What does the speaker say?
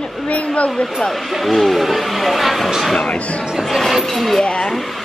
Rainbow Ripple. Ooh, that's nice. Yeah.